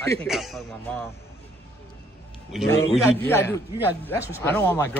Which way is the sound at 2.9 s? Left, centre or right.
Centre.